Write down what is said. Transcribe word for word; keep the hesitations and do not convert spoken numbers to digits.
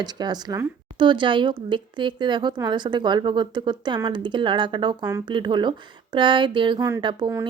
আজকে আসলাম। তো যাই হোক, দেখতে দেখতে দেখো তোমাদের সাথে গল্প করতে করতে আমার এদিকে লাড়া কাটাও কমপ্লিট হলো। প্রায় দেড় ঘন্টা, পৌনে।